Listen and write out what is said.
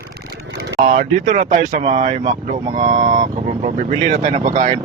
Dito na tayo sa may McDo, mga kabrum-brum. Bibili na tayo ng pagkain.